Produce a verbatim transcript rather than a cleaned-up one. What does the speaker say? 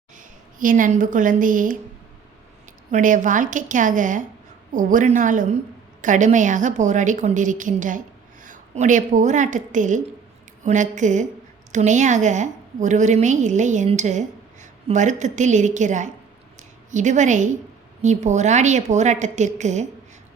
என் அன்பு குழந்தையே, உன்னுடைய வாழ்க்கைக்காக ஒவ்வொரு நாளும் கடுமையாக போராடி கொண்டிருக்கின்றாய். உன்னுடைய போராட்டத்தில் உனக்கு துணையாக ஒருவருமே இல்லை என்று வருத்தத்தில் இருக்கிறாய். இதுவரை நீ போராடிய போராட்டத்திற்கு.